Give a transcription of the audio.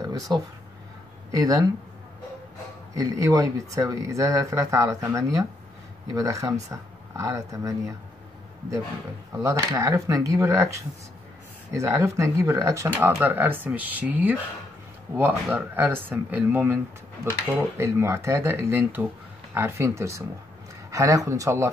صفر. إذا ال AY بتساوي إيه؟ إذا ده 3 على 8 يبقى ده 5 على 8 WL. الله، ده إحنا عرفنا نجيب ال reactions. إذا عرفنا نجيب ال reaction أقدر أرسم ال shear وأقدر أرسم ال moment بالطرق المعتادة اللي انتوا عارفين ترسموها. هناخد إن شاء الله.